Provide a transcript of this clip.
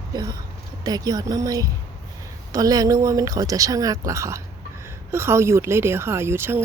เดี๋ยวค่ะ แตกยอดมาใหม่ ตอนแรกนึกว่ามันเขาจะชะงักล่ะค่ะ คือเขาหยุดเลยเด้ค่ะ หยุดชะ